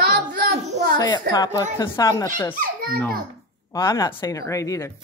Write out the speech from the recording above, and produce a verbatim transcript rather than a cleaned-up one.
Say it, Papa. Compsognathus. No. Well, I'm not saying it right either.